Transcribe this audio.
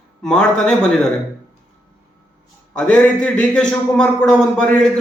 ಮಾಡ್ತಾನೆ ಬಂದಿದ್ದಾರೆ. ಅದೇ ರೀತಿ ಡಿ.ಕೆ. ಶಿವಕುಮಾರ್ ಕೂಡ ಒಂದು ಬಾರಿ ಹೇಳಿದ್ರು.